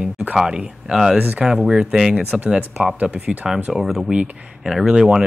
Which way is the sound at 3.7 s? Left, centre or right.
Centre.